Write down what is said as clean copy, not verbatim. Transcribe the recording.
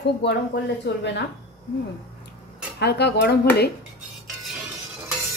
খুব গরম করলে চলবে না, হালকা গরম হলেই।